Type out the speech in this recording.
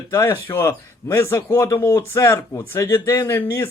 Те, що ми заходимо у церкву, це єдине місце.